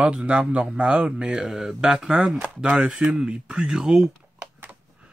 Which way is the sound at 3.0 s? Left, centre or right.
Centre.